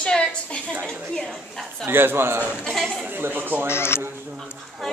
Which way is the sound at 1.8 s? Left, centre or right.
Right.